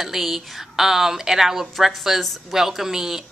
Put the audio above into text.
At our breakfast welcoming.